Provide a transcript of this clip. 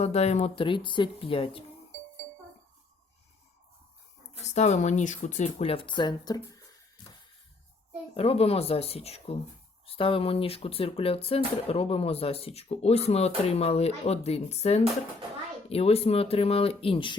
Складаємо 35. Ставимо ніжку циркуля в центр, робимо засічку. Ставимо ніжку циркуля в центр, робимо засічку. Ось ми отримали один центр, і ось ми отримали інший.